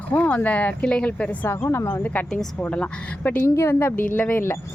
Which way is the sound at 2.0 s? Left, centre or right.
Left.